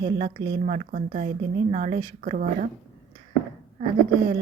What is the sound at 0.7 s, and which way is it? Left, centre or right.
A woman's voice, right.